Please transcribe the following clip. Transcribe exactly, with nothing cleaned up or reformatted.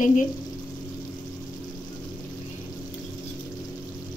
लेंगे।